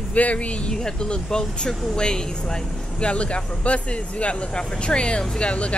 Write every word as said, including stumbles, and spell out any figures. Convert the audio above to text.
Very, you have to look both triple ways. Like, you gotta look out for buses, you gotta look out for trams, you gotta look